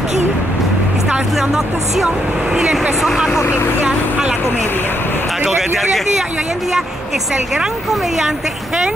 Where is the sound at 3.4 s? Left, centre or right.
Left.